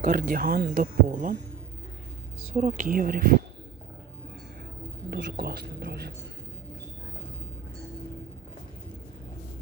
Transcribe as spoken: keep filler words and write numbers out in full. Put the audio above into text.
Кардіган до пола сорок євро. Дуже класно, друзі.